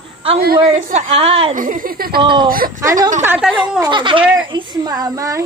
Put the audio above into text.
Ang where saan? Oh, anong tatanong mo? Where is mama?